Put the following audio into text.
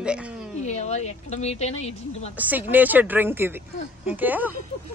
ఎక్కడ మీట్ అయినా ఈ drink. Signature drink ఇది. ఓకే.